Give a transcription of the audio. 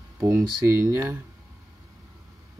Fungsinya.